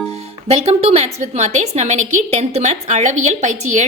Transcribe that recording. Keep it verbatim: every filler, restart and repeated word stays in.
Welcome to Maths with Mathesh. நம்ம இன்னைக்கு tenth maths அளவியல் பயிற்சி ஏழு.